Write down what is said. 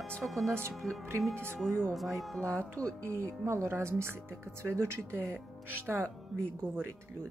Svako od nas će primiti svoju platu i malo razmislite kad svedočite šta vi govorite ljudima.